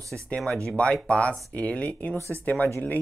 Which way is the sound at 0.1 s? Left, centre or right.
Centre.